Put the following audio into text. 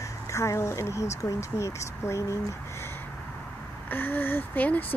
Kyle, and he's going to be explaining fantasy.